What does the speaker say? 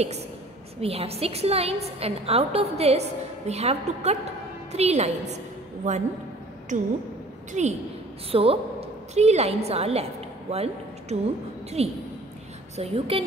6. We have 6 lines and out of this we have to cut 3 lines. 1, 2, 3. So 3 lines are left. 1, 2, 3. So you can